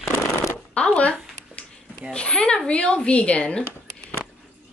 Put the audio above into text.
Awa, Yes. Can a real vegan